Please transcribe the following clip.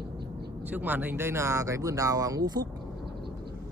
Trước màn hình đây là cái vườn đào Ngũ Phúc.